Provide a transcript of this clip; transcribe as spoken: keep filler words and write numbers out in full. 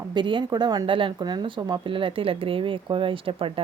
బిర్యానీ కూడా వండాలి అనుకున్నాను. సో మా పిల్లలు అయితే ఇలా గ్రేవీ ఎక్కువగా ఇష్టపడ్డారు.